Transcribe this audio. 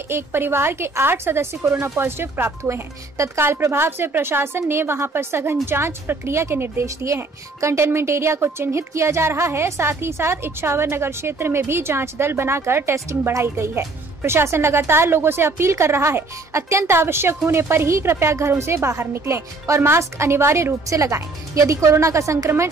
एक परिवार के 8 सदस्य कोरोना पॉजिटिव प्राप्त हुए हैं। तत्काल प्रभाव से प्रशासन ने वहां पर सघन जांच प्रक्रिया के निर्देश दिए हैं। कंटेनमेंट एरिया को चिन्हित किया जा रहा है। साथ ही साथ इछावर नगर क्षेत्र में भी जांच दल बनाकर टेस्टिंग बढ़ाई गई है। प्रशासन लगातार लोगों से अपील कर रहा है, अत्यंत आवश्यक होने पर ही कृपया घरों से बाहर निकलें और मास्क अनिवार्य रूप से लगाएं। यदि कोरोना का संक्रमण